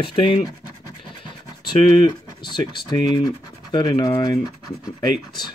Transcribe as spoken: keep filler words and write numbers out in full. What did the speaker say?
fifteen, two, sixteen, thirty-nine, eight.